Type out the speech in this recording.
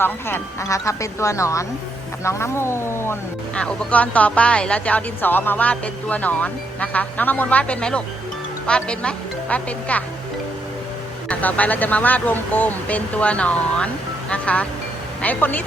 2แผ่นนะคะทำเป็นตัวหนอนกับน้องน้ำมนต์อุปกรณ์ต่อไปเราจะเอาดินสอมาวาดเป็นตัวหนอนนะคะ น้องน้ำมนต์วาดเป็นไหมลูก วาดเป็นไหมวาดเป็นกะ ต่อไปเราจะมาวาดวงกลมเป็นตัวหนอนนะคะ ไหนคนนี้